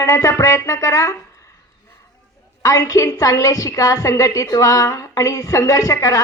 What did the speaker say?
करण्याचा प्रयत्न करा. आणखीन चांगले शिका, संघटित व्हा आणि संघर्ष करा.